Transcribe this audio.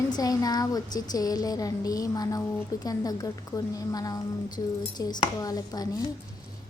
అయినా వచ్చి చేయలేరండి. మన ఓపికను తగ్గట్టుకొని మనం చేసుకోవాలి పని.